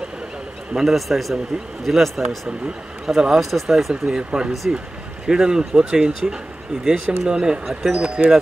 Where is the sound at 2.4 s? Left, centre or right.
Centre.